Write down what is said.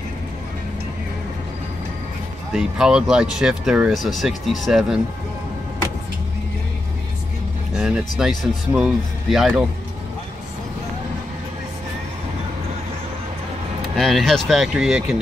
The Powerglide shifter is a 67, and it's nice and smooth, the idle. And it has factory air conditioning.